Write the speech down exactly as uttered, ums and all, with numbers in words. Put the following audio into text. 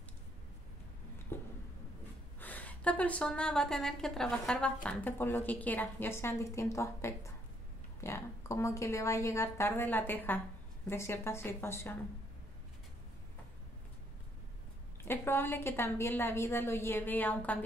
Esta persona va a tener que trabajar bastante por lo que quiera, ya sea en distintos aspectos, ¿ya? Como que le va a llegar tarde la teja de ciertas situaciones. Es probable que también la vida lo lleve a un cambio.